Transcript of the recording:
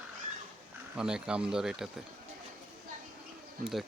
অনেক আম ধরে এটাতে। দেখ।